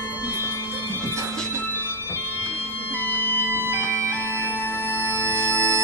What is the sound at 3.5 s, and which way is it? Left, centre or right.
Bagpipes, right.